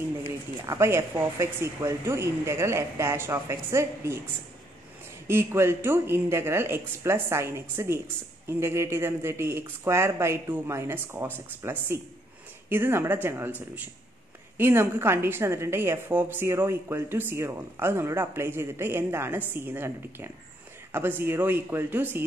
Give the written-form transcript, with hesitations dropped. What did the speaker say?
Integrate ചെയ്യുക. അപ്പോൾ f of x equal to integral f dash of x dx equal to integral x plus sine x dx. Integrate ചെയ്ത് നമുക്ക് x square by two minus cos x plus c. ഇത് നമ്മുടെ general solution. ഇനി നമുക്ക് condition തന്നിട്ടുണ്ട് f of zero equal to zero എന്ന്. അത് നമ്മളോട് അപ്ലൈ ചെയ്തിട്ട് എന്താണ് സി എന്ന് കണ്ടുപിടിക്കുകയാണ്. അപ്പോൾ zero equal to C.